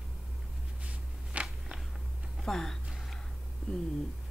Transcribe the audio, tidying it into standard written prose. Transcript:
Và.